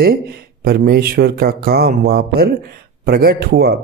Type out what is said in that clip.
परमेश्वर का काम वहां पर प्रकट हुआ।